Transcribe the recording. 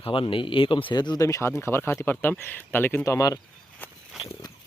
খাবার নেই। এরকম ছেড়ে যদি আমি সারাদিন খাবার খাওয়াতে পারতাম তাহলে কিন্তু আমার।